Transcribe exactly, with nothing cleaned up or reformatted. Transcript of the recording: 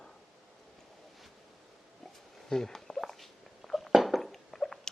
음.